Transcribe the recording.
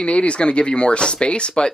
is going to give you more space, but